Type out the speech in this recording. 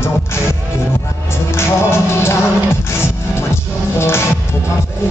Don't make it right to call down my jumper for my baby.